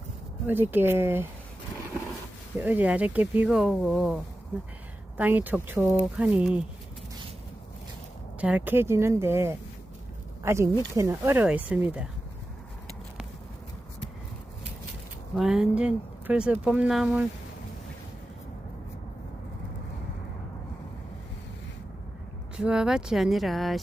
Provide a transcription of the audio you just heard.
어제 아랫게 비가 오고 땅이 촉촉하니 잘 캐지는데 아직 밑에는 얼어 있습니다. 완전 벌써 봄나물 주아밭이 아니라.